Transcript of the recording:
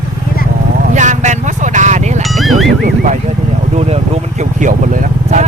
นี่แหละ อ๋อ ยางแบนเพราะโซดานี่แหละ โอ้ยเขาจุดไฟด้วยที่เนี่ยดูเนี่ยดูมันเขียวๆหมดเลยนะ ใช่